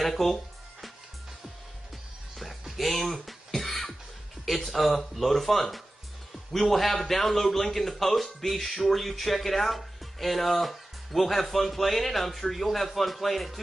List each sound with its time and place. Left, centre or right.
0.0 s music: centre
2.3 s a sound: centre
4.9 s a man's voice: centre